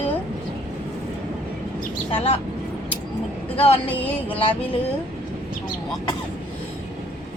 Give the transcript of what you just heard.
చాలా ముద్దుగా ఉన్నాయి గులాబీలు.